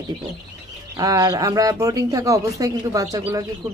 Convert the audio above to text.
দিব। আর আমরা বোর্ডিং থাকা অবস্থায় কিন্তু বাচ্চাগুলোকে খুব